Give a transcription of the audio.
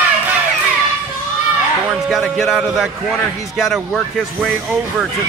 Thorne's got to get out of that corner. He's got to work his way over to